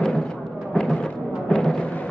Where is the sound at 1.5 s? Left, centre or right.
Centre.